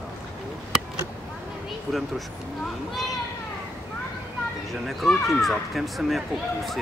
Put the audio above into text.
Půjdem trošku níž. Takže nekroutím zadkem, jsem jako kus.